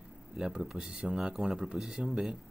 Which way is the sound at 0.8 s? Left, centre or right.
Centre.